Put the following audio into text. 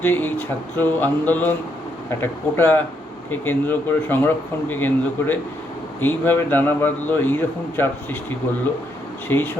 এই ছাত্র আন্দোলন একটা কোটাকে কেন্দ্র করে, সংরক্ষণকে কেন্দ্র করে এইভাবে দানা বাঁধলো, এইরকম চাপ সৃষ্টি করলো, সেই।